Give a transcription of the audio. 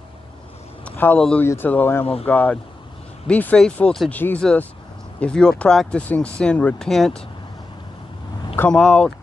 Hallelujah to the Lamb of God. Be faithful to Jesus. If you are practicing sin, repent. Come out.